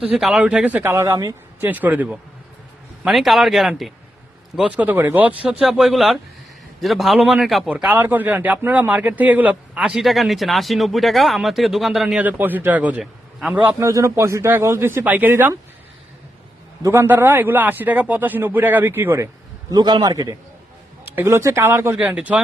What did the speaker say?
Colour উঠে গেছে, colour আমি চেঞ্জ করে দিব, মানে কালার গ্যারান্টি। গজ কত করে? গজ হচ্ছে আপু এগুলার যেটা ভালো মানের কাপড়, কালার কস গ্যারান্টি। আপনারা মার্কেট থেকে এগুলো 80 টাকার নিচে না, 80-90 টাকা। আমার থেকে দোকানদাররা নিয়ে যায় 65 টাকা গজে। আমরাও আপনাদের জন্য 65 টাকা গজ দিচ্ছি পাইকারি দাম। দোকানদাররা এগুলো 80 টাকা, 85-90 টাকা বিক্রি করে লোকাল মার্কেটে। এগুলো হচ্ছে কালার কস গ্যারান্টি, 6।